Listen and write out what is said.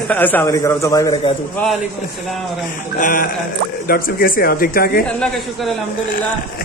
अस्सलाम वालेकुम रहमतुल्लाहि व बरकातुहू। वालेकुम अस्सलाम व रहमतुल्लाहि। डॉक्टर साहब कैसे हैं आप? ठीक ठाक हैं? अल्लाह का शुक्र अल्हम्दुलिल्लाह।